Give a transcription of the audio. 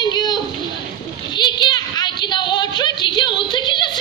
Thank you. Ike akina ghocho kike uthu kile.